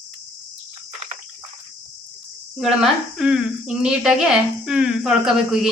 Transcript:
ಹೇಳಮ್ಮ. ಹಿಂಗೆ ನೀಟಾಗಿ ತೊಳ್ಕೊಬೇಕು ಈಗ.